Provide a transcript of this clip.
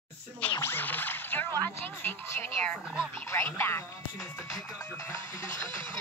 You're watching Nick Jr. We'll be right back. Option is to pick up your packages at the